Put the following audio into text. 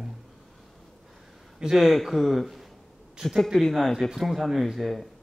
이제 그 주택들이나 이제 부동산을 이제